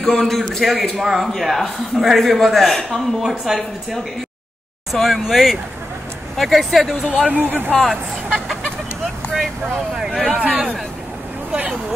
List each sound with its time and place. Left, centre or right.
0.0 s a man's voice: centre
7.1 s speech: right
7.3 s speech: right
7.8 s chicken: centre
10.1 s speech: centre